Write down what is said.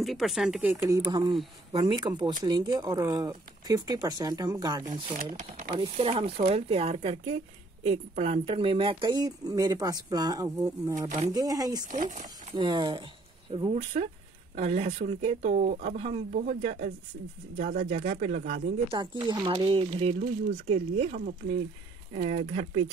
20% के करीब हम वर्मी कंपोस्ट लेंगे और 50% हम गार्डन सॉइल। और इस तरह हम सॉइल तैयार करके एक प्लांटर में, मैं कई मेरे पास वो बन गए हैं इसके रूट्स लहसुन के, तो अब हम बहुत ज़्यादा जगह पे लगा देंगे ताकि हमारे घरेलू यूज़ के लिए हम अपने घर पे।